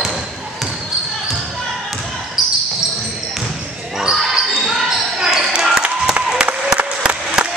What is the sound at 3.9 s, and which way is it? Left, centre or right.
Basketball bounce, centre.